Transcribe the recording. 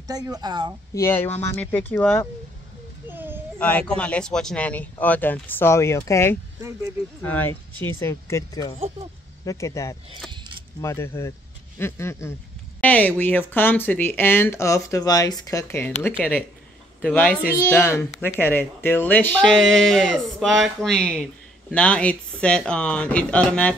Take you out. Yeah, you want mommy pick you up? All right, come on, let's watch Nanny. All done. Sorry, okay? Take baby. All right, she's a good girl. Look at that. Motherhood. Hey, we have come to the end of the rice cooking. Look at it. The rice is done. Look at it. Delicious. Sparkling. Now it's set on. It automatically.